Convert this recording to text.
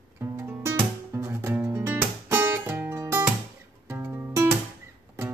(no speech)